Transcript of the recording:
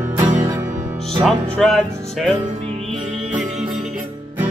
Some tried to tell me.